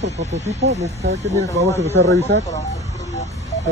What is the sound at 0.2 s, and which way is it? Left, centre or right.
Speech, right.